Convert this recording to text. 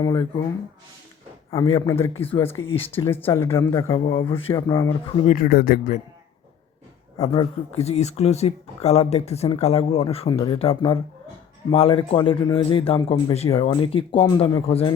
আলাইকুম। আমি আপনাদের কিছু আজকে স্টিলের চালের ড্রাম দেখাবো। অবশ্যই আপনারা আমার ফুল ভিডিওটা দেখবেন। আপনার কিছু এক্সক্লুসিভ কালার দেখতেছেন, কালারগুলো অনেক সুন্দর। এটা আপনার মালের কোয়ালিটি অনুযায়ী দাম কম বেশি হয়। অনেকেই কম দামে খোঁজেন।